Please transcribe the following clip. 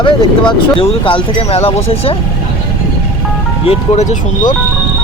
দেখতে পাচ্ছ, যেহেতু কাল থেকে মেলা বসেছে, গেট করেছে সুন্দর।